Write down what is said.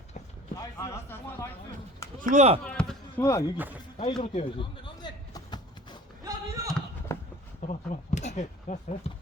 수근아, 수근아, 여기 사이드로 뛰어야지. 잡아, 잡아. 오케이, 잘했어, 잘했어.